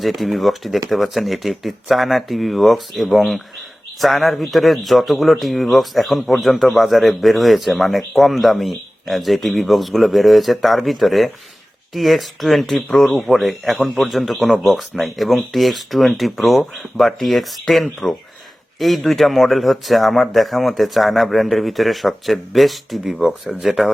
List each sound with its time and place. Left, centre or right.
0.0 s speech: centre
23.2 s speech: centre
23.6 s speech: centre